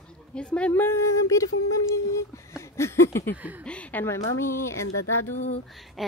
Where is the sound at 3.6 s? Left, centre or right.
Centre.